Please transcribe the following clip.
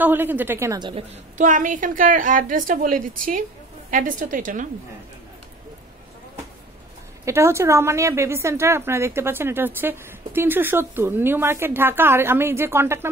হলে কিন্তু এটা কেনা যাবে। তো আমি এখানকার অ্যাড্রেসটা বলে দিচ্ছি। অ্যাড্রেসটা তো এটা না, এটা হচ্ছে রহমানিয়া বেবি সেন্টার। আপনারা দেখতে পাচ্ছেন এটা হচ্ছে 370 নিউ মার্কেট, ঢাকা। আর আমি যে কন্ট্যাক্ট